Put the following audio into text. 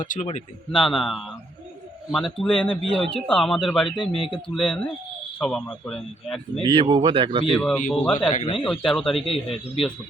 ছিল বাড়িতে? না না, মানে তুলে এনে বিয়ে হয়েছে তো আমাদের বাড়িতে মেয়েকে তুলে এনে সব আমরা করে নিয়েছি একদিনে। বিয়ে বৌভাত এক রাতে? বিয়ে বৌভাত একদিনেই, ওই 13 তারিখেই হয়েছে, বৃহস্পতি।